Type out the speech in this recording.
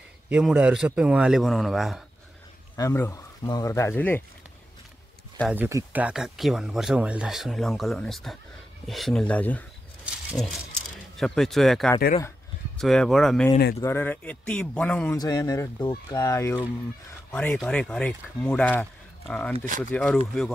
यो मुढाहरू सबै उहाँले बनाउनु भयो, हाम्रो मगर दाजुले। दाजु कि काका के भन्नुपर्छ हौ मैले त, सुनिल अङ्कल भनेपछि त। ए सुनिल दाजु, ए सबै चोया काटेर चोयाबाट मेहनत गरेर यति बनाउनुहुन्छ यहाँनिर ढोका, यो हरेक हरेक हरेक मुढा, अनि त्यसपछि अरू यो।